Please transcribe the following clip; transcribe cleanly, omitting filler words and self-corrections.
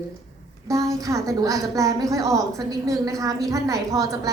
ได้ค่ะ แต่หนูอาจจะแปลไม่ค่อยออกสักนิดนึงนะคะ มีท่านไหนพอจะแปล